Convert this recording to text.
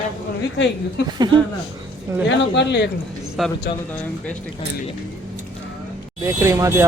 વિખાઈ ગયું. એનો કર લે એકલો. સારું, ચાલો તો એમ પેસ્ટ્રી ખાઈ લઈએ. બેકરીમાંથી.